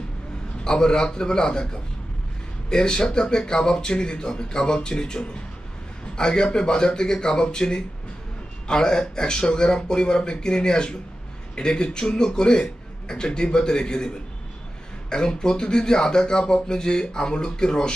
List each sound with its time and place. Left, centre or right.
0.7 s speech: centre